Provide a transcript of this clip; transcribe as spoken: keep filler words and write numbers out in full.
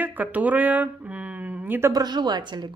Которые недоброжелатели.